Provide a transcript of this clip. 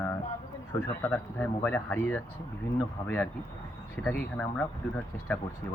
শৈশবটা তার কীভাবে মোবাইলে হারিয়ে যাচ্ছে বিভিন্নভাবে আর কি, সেটাকেই এখানে আমরা ফুটিয়ে ওঠার চেষ্টা করছি।